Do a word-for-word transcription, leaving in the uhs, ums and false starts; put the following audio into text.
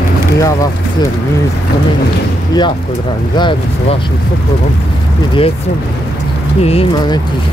I ja vas cijenim, vi ste meni jako dragi, zajedno sa vašim suprugom i djecom. I ima nekih.